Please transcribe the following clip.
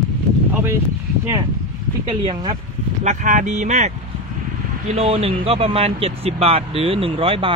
เอาไปเนี่ยพริกกะเหรี่ยงครับ ราคาดีมาก กิโลหนึ่งก็ประมาณ 70 บาทหรือ 100 บาท